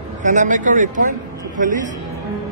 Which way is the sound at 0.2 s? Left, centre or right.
Right.